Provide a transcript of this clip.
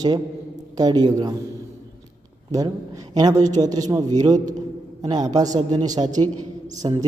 છે કાર્ડિયોગ્રામ, બરાબર. એના પછી 34માં વિરોધ અને આભાર શબ્દની સાચી સંધિ.